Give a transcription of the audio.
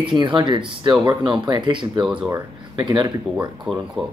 1800s still working on plantation fields or making other people work, quote unquote.